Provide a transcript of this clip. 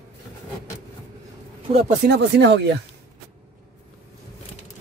पूरा पसीना पसीना हो गया।